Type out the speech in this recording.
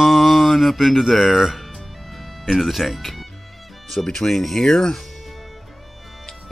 On up into there, into the tank. So between here